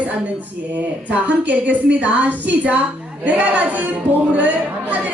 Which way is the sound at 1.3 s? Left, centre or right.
Right.